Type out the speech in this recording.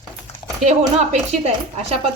हे होणं अपेक्षित आहे. अशा.